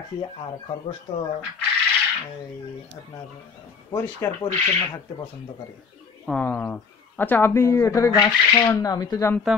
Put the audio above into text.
রাখি। আর খরগোশ তো এই আপনার পরিষ্কার পরিচ্ছন্ন থাকতে পছন্দ করে। আচ্ছা, আপনি এটারে ঘাস খাওয়ান না? আমি তো জানতাম।